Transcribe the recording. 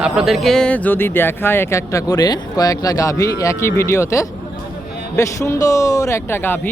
আপনাদেরকে যদি দেখায় এক একটা করে কয়েকটা গাভী একই ভিডিওতে, বেশ সুন্দর একটা গাভী।